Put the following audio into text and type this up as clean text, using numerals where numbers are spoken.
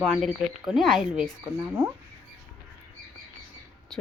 బాండిల్ పెట్టుకొని ఆయిల్ వేసుకుందాము.